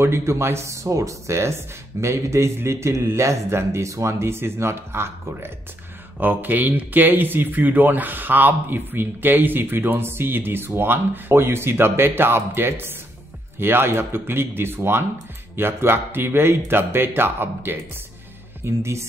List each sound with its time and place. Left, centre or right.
0.0 s speech: right
6.1 s speech: right
18.6 s speech: right